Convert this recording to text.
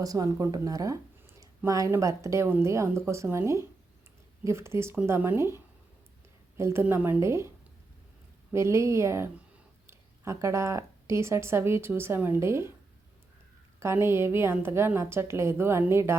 కోసం అనుకుంటున్నారా? మా ఆయన బర్త్డే ఉంది, అందుకోసమని గిఫ్ట్ తీసుకుందామని వెళ్తున్నామండి. వెళ్ళి అక్కడ టీ షర్ట్స్ అవి చూసామండి, కానీ ఏవి అంతగా నచ్చట్లేదు. అన్నీ.